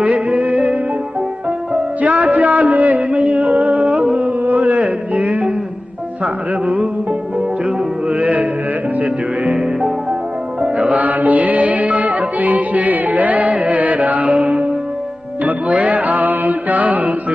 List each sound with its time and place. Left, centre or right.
0.0 s music: right
6.6 s music: right
9.6 s music: centre
10.6 s music: right